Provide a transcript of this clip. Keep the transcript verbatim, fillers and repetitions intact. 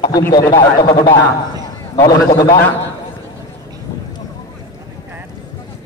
Hakim ke bena atau bena knowledge ke bena.